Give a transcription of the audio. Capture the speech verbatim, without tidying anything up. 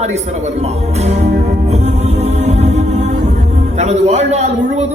சரவர்மா தனது வாழ்நாள் முழுவதும்.